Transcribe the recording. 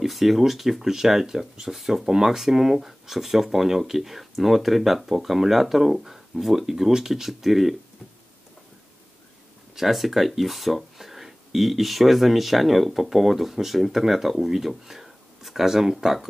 И все игрушки включайте, потому что все по максимуму, что все вполне окей. Но вот, ребят, по аккумулятору в игрушке 4 часика и все. И еще замечание по поводу, потому что интернета увидел. Скажем так,